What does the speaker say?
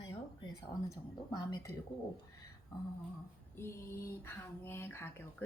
그래서 어느 정도 마음에 들고 이 방의 가격은